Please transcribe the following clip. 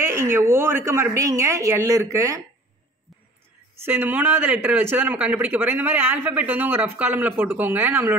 இங்கே ஓ இருக்குது, மறுபடியும் இங்கே எல் இருக்குது. ஸோ இந்த மூணாவது லெட்டர் வச்சு தான் நம்ம கண்டுபிடிக்க போகிறோம். இந்த மாதிரி ஆல்ஃபபெட் வந்து உங்கள் ரஃப் காலமில் போட்டுக்கோங்க. நம்மளோட.